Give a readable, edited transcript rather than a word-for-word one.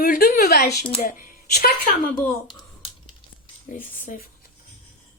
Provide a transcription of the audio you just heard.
Öldüm mü ben şimdi? Şaka mı bu? Neyse, safe.